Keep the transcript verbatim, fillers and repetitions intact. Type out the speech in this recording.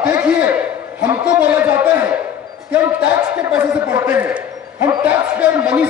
देखिए, हमको बोला जाता है कि हम टैक्स के पैसे से पढ़ते हैं, हम tax payer money.